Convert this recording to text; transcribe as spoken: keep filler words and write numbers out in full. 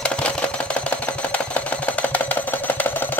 (no speech)